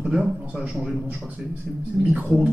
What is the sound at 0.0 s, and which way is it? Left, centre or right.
A woman's voice, centre.